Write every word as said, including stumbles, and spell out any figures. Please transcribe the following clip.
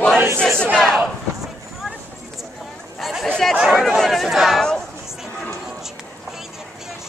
What is this about? I said part of what it's about. Is that the rich pay their fair.